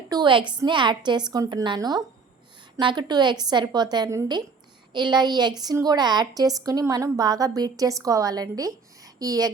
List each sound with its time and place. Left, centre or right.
0.1 s a woman's voice: centre